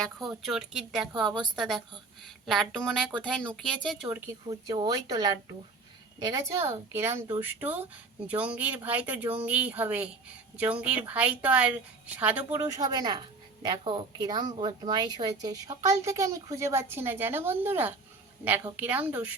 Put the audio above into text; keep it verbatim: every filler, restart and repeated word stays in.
দেখো চরকির দেখো অবস্থা দেখো, লাড্ডু মনে হয় কোথায় লুকিয়েছে, চরকি খুঁজছে। ওই তো লাড্ডু, দেখেছো কিরম দুষ্টু। জঙ্গির ভাই তো জঙ্গিই হবে, জঙ্গির ভাই তো আর সাধু পুরুষ হবে না। দেখো কিরম বদমাইশ হয়েছে, সকাল থেকে আমি খুঁজে পাচ্ছি না জানো বন্ধুরা। দেখো কিরম দুষ্টু।